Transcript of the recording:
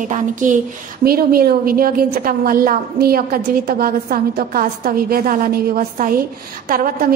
చేయడానికి మీరు వినియోగించటం వల్ల మీ యొక్క జీవిత భాగస్వామితో కాస్త విభేదాలు అనేవి వస్తాయి. తర్వాత.